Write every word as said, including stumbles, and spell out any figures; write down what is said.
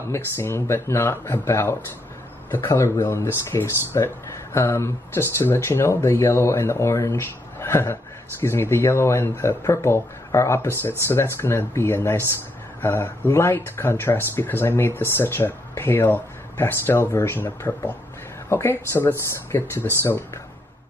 Mixing, but not about the color wheel in this case. But um, just to let you know, the yellow and the orange, excuse me, the yellow and the purple are opposites. So that's gonna be a nice uh, light contrast because I made this such a pale pastel version of purple. Okay, so let's get to the soap.